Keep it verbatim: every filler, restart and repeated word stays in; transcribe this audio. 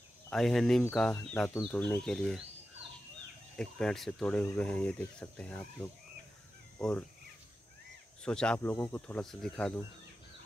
आए हैं नीम का दातुन तोड़ने के लिए, एक पेड़ से तोड़े हुए हैं, ये देख सकते हैं आप लोग। और सोचा आप लोगों को थोड़ा सा दिखा दूं।